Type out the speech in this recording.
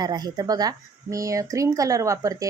आहे. तर बघा, मी क्रीम कलर वापरते.